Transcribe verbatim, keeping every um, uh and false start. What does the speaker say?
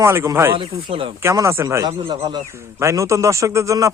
আলাইকুম ভাই। ওয়ালাইকুম সালাম। কেমন আছেন ভাই? আলহামদুলিল্লাহ ভালো আছি। ভাই, নতুন দর্শকদের জন্য।